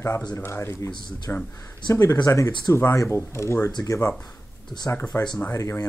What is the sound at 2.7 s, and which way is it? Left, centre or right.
A man's voice, left.